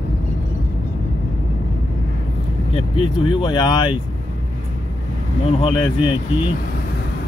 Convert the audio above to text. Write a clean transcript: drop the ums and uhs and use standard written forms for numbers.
Que é Pires do Rio Goiás. Dando um rolezinho aqui.